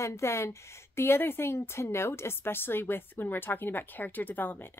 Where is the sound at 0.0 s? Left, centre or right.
Left.